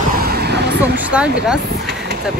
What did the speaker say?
Ama sonuçlar biraz tabii.